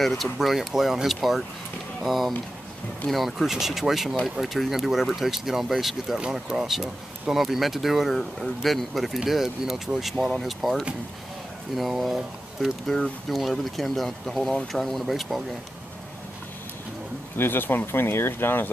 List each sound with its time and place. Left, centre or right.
0.0 s speech: centre
17.4 s speech: left